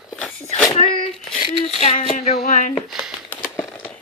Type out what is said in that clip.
This is harder than the Skylander one.